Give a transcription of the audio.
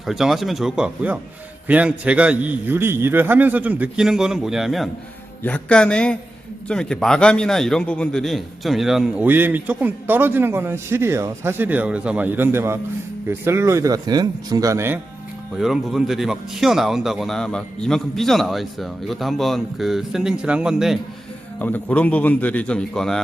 결정하시면 좋을 것 같고요. 그냥 제가 이 유리 일을 하면서 좀 느끼는 거는 뭐냐면 약간의 좀 이렇게 마감이나 이런 부분들이 좀 이런 OEM이 조금 떨어지는 거는 실이에요. 사실이에요. 그래서 막 이런 데 막 그 셀룰로이드 같은 중간에 뭐 이런 부분들이 막 튀어나온다거나 막 이만큼 삐져나와 있어요. 이것도 한번 그 샌딩 칠한 건데 아무튼 그런 부분들이 좀 있거나.